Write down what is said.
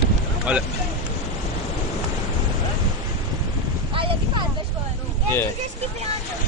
Olha. Yeah. Just keep it on.